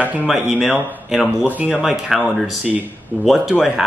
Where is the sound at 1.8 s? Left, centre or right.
Centre.